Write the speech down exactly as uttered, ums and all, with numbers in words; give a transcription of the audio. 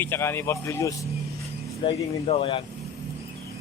Tsaka ni Boss Julius. Sliding window, ayan.